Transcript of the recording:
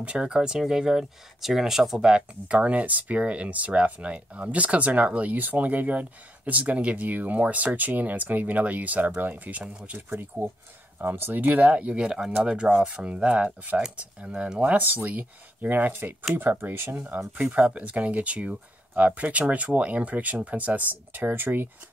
Tarot cards in your graveyard. So you're going to shuffle back Garnet, Spirit, and Seraphinite. Just because they're not really useful in the graveyard, this is going to give you more searching, and it's going to give you another use out of Brilliant Fusion, which is pretty cool. So you do that, you'll get another draw from that effect. And then lastly, you're going to activate Pre-Preparation. Pre-Prep is going to get you Prediction Ritual and Prediction Princess Territory.